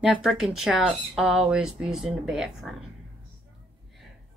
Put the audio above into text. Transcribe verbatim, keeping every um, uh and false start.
That freaking child always be in the bathroom.